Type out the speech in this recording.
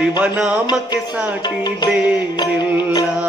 ಶಿವನಾಮಕ್ಕೆ ಸಾಟಿ ಬೇರಿಲ್ಲ.